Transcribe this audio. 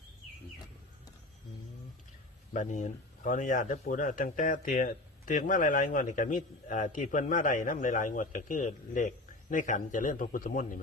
บัดนี้ขออนุญาตเด้อปู่เด้อตั้งแต่ที่มาหลายๆงวดนี่ก็มีที่เพิ่นมาได้นำหลายๆงวดก็คือเลขในขันเจริญพระพุทธมนต์นี่